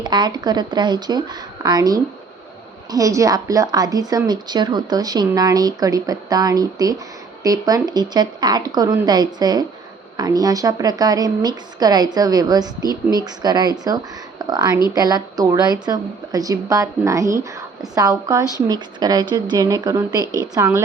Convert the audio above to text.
Add करत राहायचे. आणि हे जे आपलं आधीचं मिक्सचर होतं, शेंगदाणे, कढीपत्ता आणि ते पण याच्यात ॲड करून द्यायचं आहे. आणि अशा प्रकारे मिक्स करायचं, व्यवस्थित मिक्स करायचं आणि त्याला तोडायचं अजिबात नाही. सावकाश मिक्स करायचे, जेणेकरून ते चांगलं.